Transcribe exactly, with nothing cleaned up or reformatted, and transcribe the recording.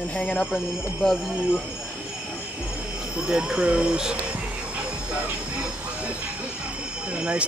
And hanging up and above you, the dead crows. And a nice